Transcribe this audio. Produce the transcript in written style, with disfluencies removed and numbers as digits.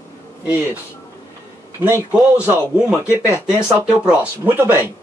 Isso. Nem coisa alguma que pertença ao teu próximo. Muito bem.